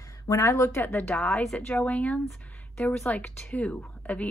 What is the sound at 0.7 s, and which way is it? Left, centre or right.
Speech, left.